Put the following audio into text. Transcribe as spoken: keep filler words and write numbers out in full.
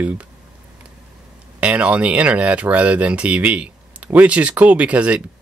And on the internet rather than T V, which is cool because it